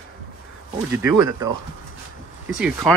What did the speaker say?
What would you do with it though? I guess you could